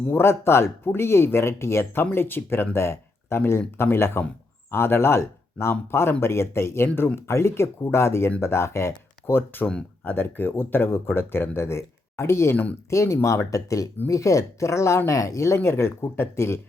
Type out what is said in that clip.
முரத்தால் புலியை விரட்டிய தமிழச்சி பிறந்த தமிழகம். ஆதலால் நாம் பாரம்பரியத்தை என்றும் அழிக்கக்கூடாது என்பதாக கோர்ட்டும் அதற்கு உத்தரவு கொடுத்திருந்தது. அடியேனும் தேனி மாவட்டத்தில் மிக திரளான இளைஞர்கள் கூட்டத்தில்.